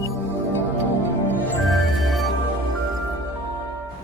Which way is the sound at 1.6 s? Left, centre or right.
Centre.